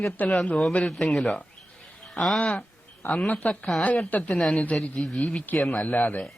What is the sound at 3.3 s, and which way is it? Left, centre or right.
Speech, left.